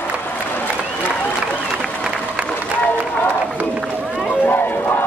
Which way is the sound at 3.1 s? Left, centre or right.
Left.